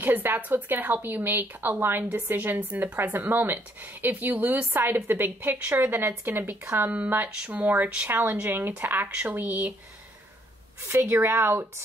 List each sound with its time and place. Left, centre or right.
0.0 s speech: right
10.9 s a woman's voice: right